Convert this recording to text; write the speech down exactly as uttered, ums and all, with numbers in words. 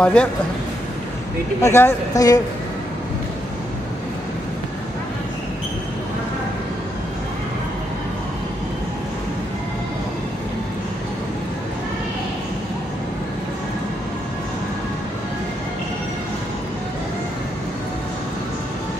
Yep. Okay, thank you.